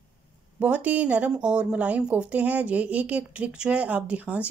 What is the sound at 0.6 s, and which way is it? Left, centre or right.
Speech, right.